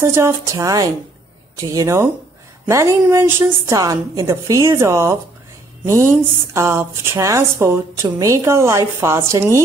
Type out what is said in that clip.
Of time. Do you know? Many inventions done in the field of means of transport to make our life fast and